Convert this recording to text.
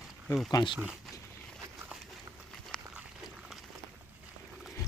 એવું કાંસની.